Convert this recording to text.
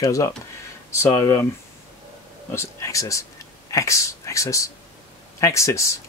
Goes up. So axis.